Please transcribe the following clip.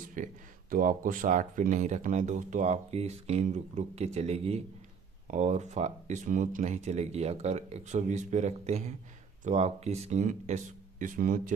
पे। तो आपको 60 पे नहीं रखना है दोस्तों, आपकी स्क्रीन रुक रुक के चलेगी और स्मूथ नहीं चलेगी। अगर 120 पे रखते हैं तो आपकी स्क्रीन स्मूथ।